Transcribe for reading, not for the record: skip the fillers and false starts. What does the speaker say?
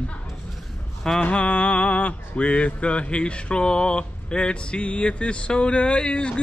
With the hay straw. Let's see if this soda is good.